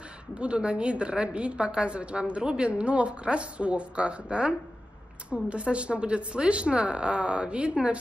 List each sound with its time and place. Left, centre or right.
0.3 s a woman's voice: right